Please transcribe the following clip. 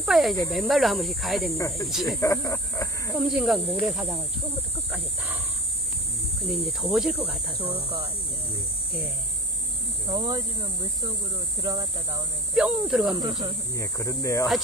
빠야 이제 맨발로 한 번씩 가야 됩니다. 이제. 섬진강 모래사장을 처음부터 끝까지 다. 근데 이제 더워질 것 같아서. 좋을 것 같아요. 예. 더워지면 물속으로 들어갔다 나오면 뿅 들어가면 되지. 예, 그렇네요.